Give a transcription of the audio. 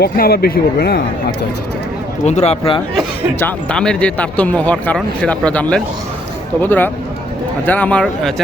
বকনা আবার বেশি পড়বে না? আচ্ছা আচ্ছা আচ্ছা। তো বন্ধুরা, আপনারা দামের যে তারতম্য হওয়ার কারণ সেটা আপনারা জানলেন। তো বন্ধুরা, যারা আমার